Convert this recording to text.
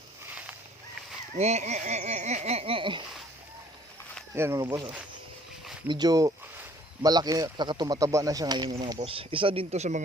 Nge, nge, nge, nge, nge, nge. Yan mga boss, oh. Medyo malaki, saka tumataba na siya ngayon mga boss. Isa din to sa mga